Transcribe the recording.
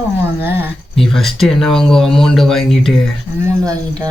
வாங்குவாங்க? நீ ஃபஸ்ட்டு என்ன வாங்குவ? அமௌண்ட்டு வாங்கிட்டு. அமௌண்ட் வாங்கிட்டா.